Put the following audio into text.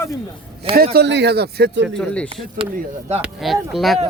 46,000, 46। 46। 46,000 যা। 1 লাখ।